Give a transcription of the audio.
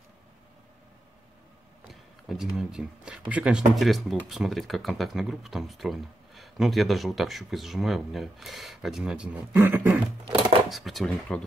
1,1. Вообще, конечно, интересно было посмотреть, как контактная группа там устроена. Ну вот я даже вот так щупой зажимаю, у меня 1,1 сопротивление, правда.